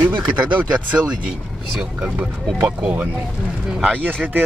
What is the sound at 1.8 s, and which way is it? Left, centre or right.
Speech, right.